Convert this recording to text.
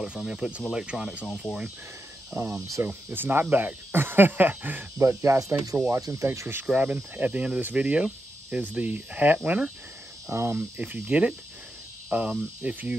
It from me. I put some electronics on for him. So it's not back. But guys, thanks for watching. Thanks for subscribing. At the end of this video is the hat winner. If you get it, if you